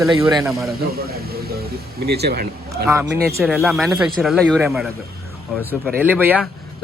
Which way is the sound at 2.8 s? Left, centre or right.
Centre.